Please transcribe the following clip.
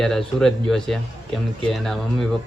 અત્યારે સુરત ગયો છે, કેમ કે એના મમ્મી પપ્પા.